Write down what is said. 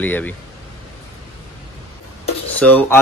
अभी।